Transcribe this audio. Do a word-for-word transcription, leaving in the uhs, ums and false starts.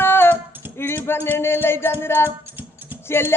ఇది పన్నెండేళ్ళు అవుతుందిరా చెల్లె.